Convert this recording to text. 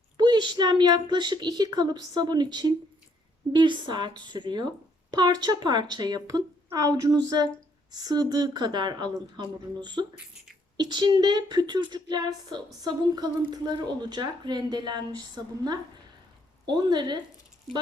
Bu işlem yaklaşık 2 kalıp sabun için 1 saat sürüyor. Parça parça yapın. Avucunuza sığdığı kadar alın hamurunuzu. İçinde pütürcükler, sabun kalıntıları olacak. Rendelenmiş sabunlar. Onları